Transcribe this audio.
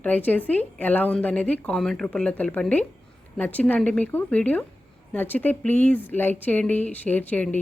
Try చేసి ఎలా ఉందనేది కామెంట్ రూపంలో తెలపండి. నచ్చిందండి మీకు వీడియో? నచ్చితే ప్లీజ్ లైక్ చేయండి, షేర్ చేయండి.